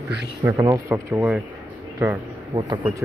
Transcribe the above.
Подпишитесь на канал, ставьте лайк. Так, вот такой.